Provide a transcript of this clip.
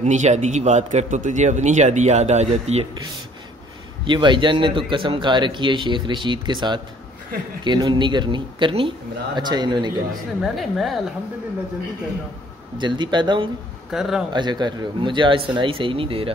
अपनी शादी की बात कर तो तुझे अपनी शादी याद आ जाती है। ये भाईजान ने तो कसम खा रखी है शेख रशीद के साथ कि इन्होंने नहीं करनी। करनी? अच्छा, इन्होंने करनी। मैं अल्हम्दुलिल्लाह जल्दी कर रहा हूँ। जल्दी पैदा होंगे? कर रहा हूँ। अच्छा कर रहे हो। मुझे आज सुनाई सही नहीं दे रहा।